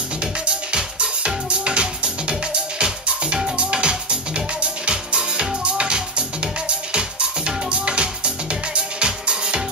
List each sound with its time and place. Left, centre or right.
0.2 s music: right